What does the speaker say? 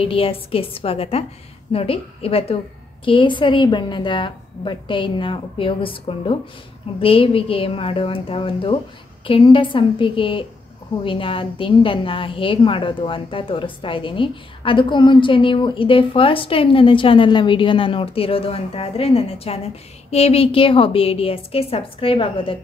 ಐಡಿಯಾಸ್ಗೆ ಸ್ವಾಗತ. ನೋಡಿ, ಇವತ್ತು ಕೇಸರಿ ಬಣ್ಣದ ಬಟ್ಟೆಯನ್ನು ಉಪಯೋಗಿಸ್ಕೊಂಡು ದೇವಿಗೆ ಮಾಡುವಂಥ ಒಂದು ಕೆಂಡ ಸಂಪಿಗೆ ಹೂವಿನ ದಿಂಡನ್ನು ಹೇಗೆ ಮಾಡೋದು ಅಂತ ತೋರಿಸ್ತಾ ಇದ್ದೀನಿ. ಅದಕ್ಕೂ ಮುಂಚೆ ನೀವು ಇದೇ ಫಸ್ಟ್ ಟೈಮ್ ನನ್ನ ಚಾನಲ್ನ ವಿಡಿಯೋನ ನೋಡ್ತಿರೋದು ಅಂತ ಆದರೆ ನನ್ನ channel AVK hobby ಐಡಿಯಾಸ್ಗೆ subscribe ಆಗೋದಕ್ಕೆ.